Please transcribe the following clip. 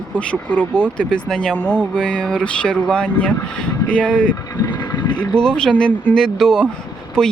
Пошуку роботи, без знання мови, розчарування. І було вже не до.